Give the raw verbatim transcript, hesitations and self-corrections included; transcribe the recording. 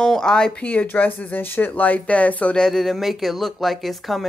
I P addresses and shit like that so that it'll make it look like it's coming.